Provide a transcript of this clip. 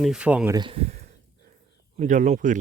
นี่ฟองเลย มันหย่อนลงพื้น